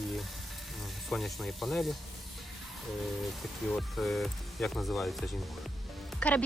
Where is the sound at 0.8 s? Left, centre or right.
Centre.